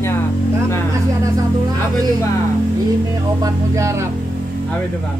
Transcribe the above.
Tapi masih ada satu lagi. Apa itu, Bang? Ini obat mujarab. Apa itu, Bang?